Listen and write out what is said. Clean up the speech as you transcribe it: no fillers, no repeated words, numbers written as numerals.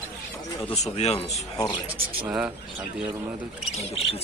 هادو صبيان ونص حرين. شحال ديالهم هادوك؟ هادوك.